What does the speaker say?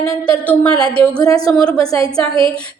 नंतर तुम्हाला देवघरासमोर बसायचं आहे.